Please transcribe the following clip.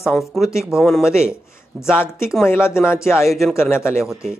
सांस्कृतिक भवनमध्ये जागतिक महिला दिनाचे आयोजन करण्यात आले होते.